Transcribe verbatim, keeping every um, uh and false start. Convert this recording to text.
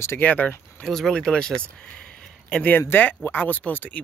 Together. It was really delicious. And then that I was supposed to eat.